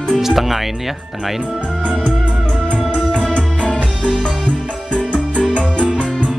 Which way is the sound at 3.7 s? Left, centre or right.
Left.